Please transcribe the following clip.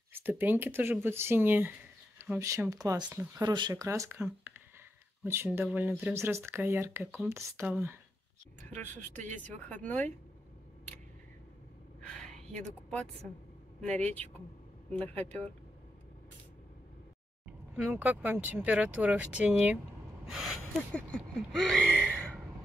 Ступеньки тоже будут синие. В общем, классно. Хорошая краска. Очень довольна. Прям сразу такая яркая комната стала. Хорошо, что есть выходной. Еду купаться на речку, на Хопер. Ну, как вам температура в тени?